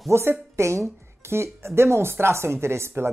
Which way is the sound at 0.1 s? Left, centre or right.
Right.